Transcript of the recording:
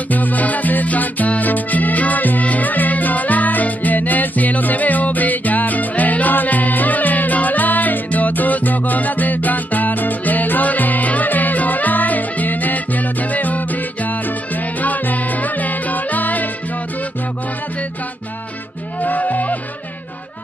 Ojos me haces cantar. Y en el cielo te veo brillar. Viendo tus ojos me haces cantar. Y en el cielo te veo brillar. Viendo tus ojos me haces cantar.